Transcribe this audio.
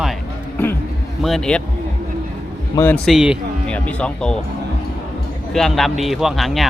11,000 14,000 นี่ครับ มีสองโต เครื่องดำดี พ่วงหางยาว